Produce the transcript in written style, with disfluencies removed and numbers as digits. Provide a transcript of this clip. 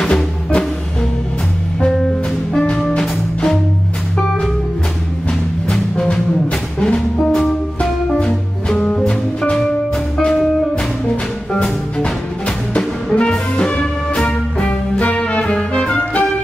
(no speech)